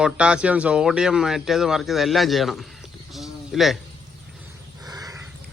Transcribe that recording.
Potassium, sodium, മറ്റേത് മറിച്ചത് എല്ലാം ചെയ്യണം ഇല്ലേ?